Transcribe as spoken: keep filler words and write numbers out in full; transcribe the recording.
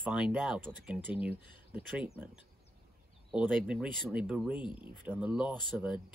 Find out or to continue the treatment. Or they've been recently bereaved and the loss of a